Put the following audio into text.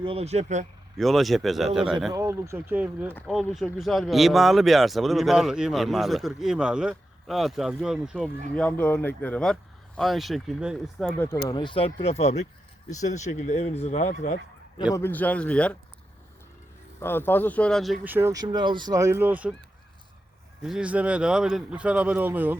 Yola cephe. Yola cephe zaten Yola cephe aynen. oldukça keyifli, oldukça güzel bir arazi. İmarlı bir arsa bu değil mi? İmarlı, imarlı. %40 imarlı. Rahat rahat görmüş olduğunuz gibi yanda örnekleri var. Aynı şekilde ister betonarme, ister prefabrik, istediğiniz şekilde evinizi rahat rahat yapabileceğiniz bir yer. Fazla söylenecek bir şey yok. Şimdiden alıcısına hayırlı olsun. Bizi izlemeye devam edin. Lütfen abone olmayı unutmayın.